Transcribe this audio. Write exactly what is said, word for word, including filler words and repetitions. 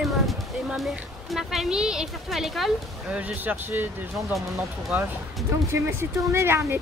Et ma, et ma mère. Ma famille et surtout à l'école. Euh, j'ai cherché des gens dans mon entourage. Donc je me suis tournée vers mes